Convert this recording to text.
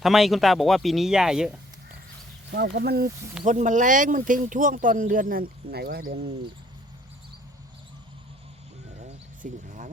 ทำไมคุณตาบอกว่าปีนี้หญ้าเยอะ เราก็มันฝนมันแรงมันทิ้งช่วงตอนเดือนนั้นไหนวะเดือน ไหนวะสิงหา